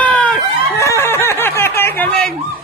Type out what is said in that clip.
Galing!